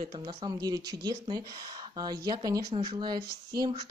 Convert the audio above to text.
Этом на самом деле чудесные. Я, конечно, желаю всем,